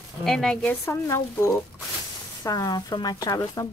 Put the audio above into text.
And I get some notebooks from my travels.